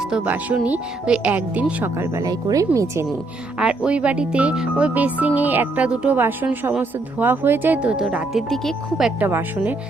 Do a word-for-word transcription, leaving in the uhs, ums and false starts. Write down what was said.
বাসনই ওই একদিন সকালবেলায় করে মেজে নিই। আর ওই বাড়িতে ওই বেসিংয়ে একটা দুটো বাসন সমস্ত ধোয়া হয়ে যায়, তো তো রাতের দিকে খুব একটা বাসনের।